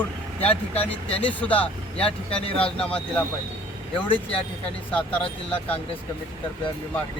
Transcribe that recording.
त्या ठिकाणी त्यांनी सुद्धा या ठिकाणी राजीनामा दिला पाहिजे. एवढीच या ठिकाणी सातारा जिल्हा काँग्रेस कमिटीतर्फे आम्ही मागणी.